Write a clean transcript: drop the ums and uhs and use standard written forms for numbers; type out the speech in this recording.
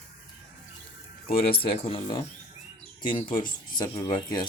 পড়ে আছে এখন হলো 3 পর 4 পর বাকি আছে।